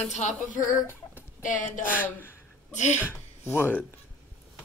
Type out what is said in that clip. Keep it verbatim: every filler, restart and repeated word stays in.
On top of her, and um. What?